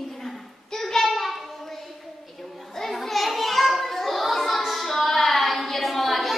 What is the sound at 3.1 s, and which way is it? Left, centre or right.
Children playing, centre.